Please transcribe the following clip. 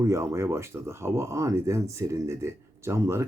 Yağmaya başladı. Hava aniden serinledi. Camları